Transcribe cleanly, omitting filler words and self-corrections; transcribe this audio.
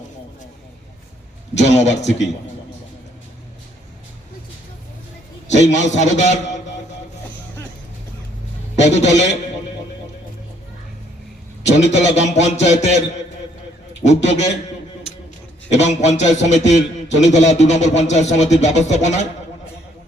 জন্মবার্ষিকী। সেই মা সারদার পদতলে চণ্ডীতলা গ্রাম পঞ্চায়েতের উদ্যোগে এবং পঞ্চায়েত সমিতির চণ্ডীতলা 2 নম্বর পঞ্চায়েত সমিতির ব্যবস্থাপনায়।